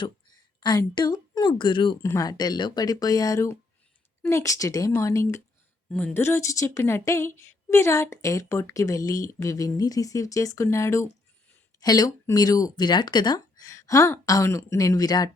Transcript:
అంటూ ముగ్గురు మాటల్లో పడిపోయారు. Next day morning ముందు రోజు చెప్పినట్టే విరాట్ ఎయిర్పోర్ట్కి వెళ్ళి వివిన్ని రిసీవ్ చేసుకున్నాడు. హలో, మీరు విరాట్ కదా? హా, అవును, నేను విరాట్.